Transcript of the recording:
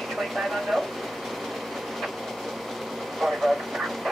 25 on go. 25.